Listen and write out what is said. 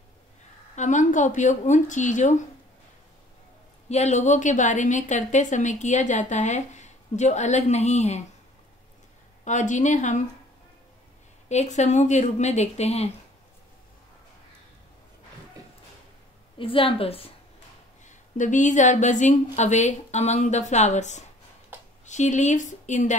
Among का उपयोग उन चीज़ों या लोगों के बारे में करते समय किया जाता है जो अलग नहीं हैं और जिन्हें हम एक समूह के रूप में देखते हैं। Examples: The bees are buzzing away among the flowers. She lives in that.